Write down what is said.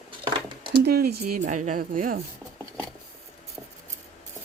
흔들리지 말라고요.